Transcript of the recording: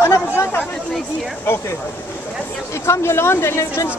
On a besoin d'avoir. Ok. Et comme Yolande, elle est jeune.